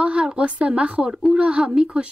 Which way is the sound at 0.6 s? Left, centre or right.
Right.